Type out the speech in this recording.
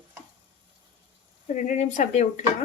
2 நிமிஷம் அப்படியே விட்டுலாம்.